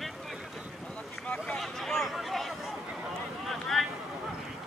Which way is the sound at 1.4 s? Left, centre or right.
Centre.